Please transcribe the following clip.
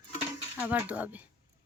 আবার দোয়াবে।